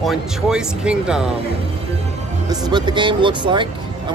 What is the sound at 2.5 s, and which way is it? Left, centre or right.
Speech, centre.